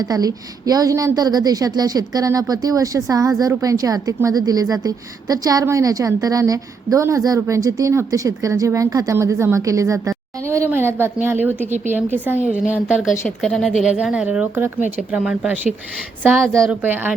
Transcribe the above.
आली. या योजनेअंतर्गत देशातल्या शेतकऱ्यांना प्रतिवर्ष 6,000 रुपयांची आर्थिक मदत दिली जाते, तर 4 महिन्याच्या अंतराने 2,000 रुपयांचे तीन हप्ते शेतकऱ्यांच्या बँक खात्यामध्ये जमा केले जातात. जानेवारी महिन्यात बातमी आली होती की PM किसान योजनेअंतर्गत शेतकऱ्यांना दिल्या जाणाऱ्या रोख रकमेचे प्रमाण वार्षिक 6,000 रुपये आणि.